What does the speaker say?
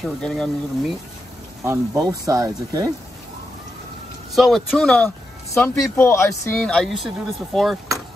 We're getting under the meat on both sides, okay? So with tuna, some people I've seen, I used to do this before.